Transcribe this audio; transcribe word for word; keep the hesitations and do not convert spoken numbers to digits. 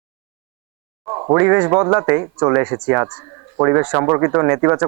পরিবেশ বদলাতে চলে এসেছি আজ। পরিবেশ সম্পর্কিত নেতিবাচক।